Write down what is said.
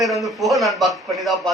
வந்து phone unbox பண்ணி தான்.